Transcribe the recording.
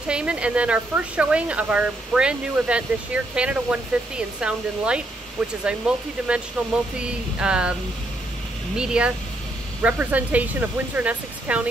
Entertainment, and then our first showing of our brand new event this year, Canada 150 in Sound and Light, which is a multi-dimensional, multi-media representation of Windsor and Essex County.